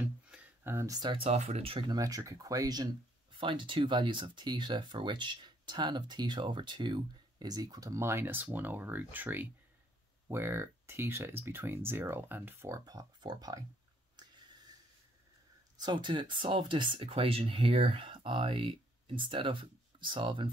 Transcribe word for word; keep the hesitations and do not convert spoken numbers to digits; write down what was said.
And starts off with a trigonometric equation. Find the two values of theta for which tan of theta over two is equal to minus one over root three, where theta is between zero and four pi. So to solve this equation here, I, instead of solving